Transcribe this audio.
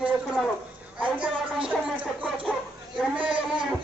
చేస్తున్నాను. అయితే ఒక విషయం మీరు చెప్పుకోవచ్చు, ఎమ్మెల్యేలు.